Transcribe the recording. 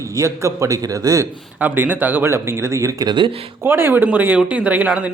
இயக்கப்படுகிறது அப்படின்னு தகவல் அப்படிங்கிறது இருக்கிறது. கோடை விடுமுறையை ஒட்டி இந்த ரயிலானது.